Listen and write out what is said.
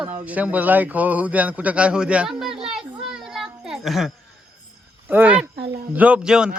100 like हो द्या आणि कुठं काय होऊ द्या. 100 लाईक होऊ लागतात. ओय, झोप, जेवण.